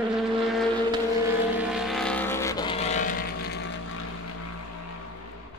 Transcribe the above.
(no speech)